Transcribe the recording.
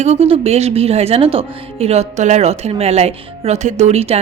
কিন্তু বেশ ভিড় হয় জানো তো এই রথতলার রথের মেলায়। রথের দড়ি।